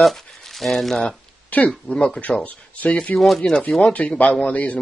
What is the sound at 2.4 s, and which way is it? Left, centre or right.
Speech, left.